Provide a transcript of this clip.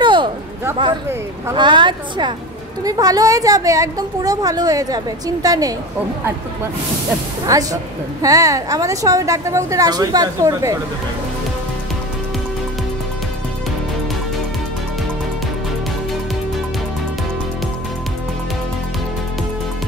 আচ্ছা, তুমি ভালো হয়ে যাবে, একদম পুরো ভালো হয়ে যাবে, চিন্তা নেই। হ্যাঁ, আমাদের সবাই ডাক্তারবাবুদের আশীর্বাদ করবে।